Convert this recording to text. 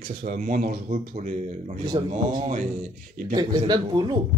Que ça soit moins dangereux pour l'environnement et bien pour les animaux. Et même pour nous.